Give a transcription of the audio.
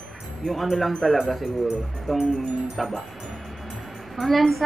Yung ano lang talaga siguro, itong taba. Ang lansa.